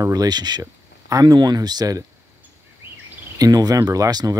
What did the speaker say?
Relationship. I'm the one who said in November, last November,